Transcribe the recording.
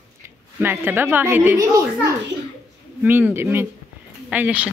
Mərtəbə vahidi. Mindir, min. Əyləşin.